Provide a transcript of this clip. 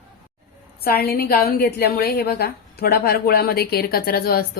चाळणीने गाळून घेतल्यामुळे हे बघा, थोडाफार गुळामध्ये केर कचरा जो असतो.